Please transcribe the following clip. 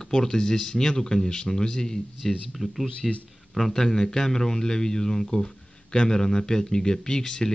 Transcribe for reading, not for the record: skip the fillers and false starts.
Порта здесь нету, конечно, но здесь Bluetooth есть, фронтальная камера он для видеозвонков, камера на 5 мегапикселей.